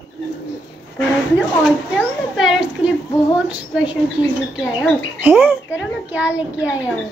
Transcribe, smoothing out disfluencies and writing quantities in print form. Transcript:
पर अभी आज मैं पेरेंट्स के लिए बहुत स्पेशल चीज लेके आया हूँ। हैं? करो मैं क्या लेके आया हूँ।